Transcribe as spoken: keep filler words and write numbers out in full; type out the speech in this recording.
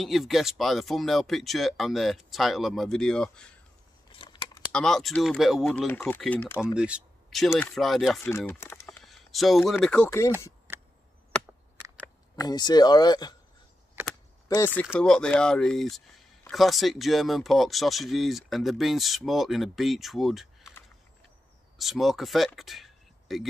You've guessed by the thumbnail picture and the title of my video, I'm out to do a bit of woodland cooking on this chilly Friday afternoon. So we're going to be cooking. Can you see it all right? Basically what they are is classic German pork sausages, and they're being smoked in a beechwood smoke effect. It